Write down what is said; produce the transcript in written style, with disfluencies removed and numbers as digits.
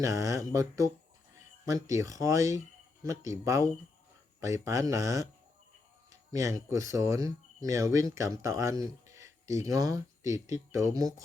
นาเบาตุก มันตีค่อยมันตีเบา ไปปานา เมียงกุศลเมียเว้นกรรมเตาอันตีงอตีติดโตมุข。